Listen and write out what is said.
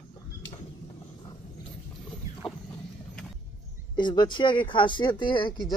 इस बछिया की खासियत ये है कि।